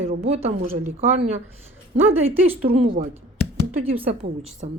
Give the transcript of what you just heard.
Робота, може, лікарня. Надо йти штурмувати. І тоді все вийде.